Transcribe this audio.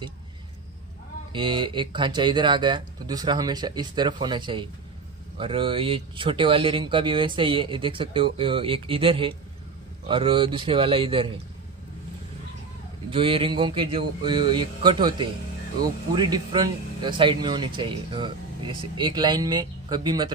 ये एक खांचा इधर आ गया तो दूसरा हमेशा इस तरफ होना चाहिए। और ये छोटे वाले रिंग का भी वैसा ही है, ये देख सकते हो एक इधर है और दूसरे वाला इधर है। जो ये रिंगों के जो ये कट होते हैं वो पूरी डिफरेंट साइड में होने चाहिए, जैसे एक लाइन में कभी मत।